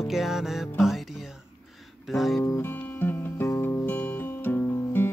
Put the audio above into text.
Gerne bei dir bleiben.